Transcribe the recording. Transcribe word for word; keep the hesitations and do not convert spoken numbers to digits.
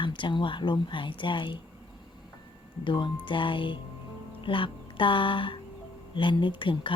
ามจังหวะลมหายใจ ดวงใจ หลับตา และนึกถึงค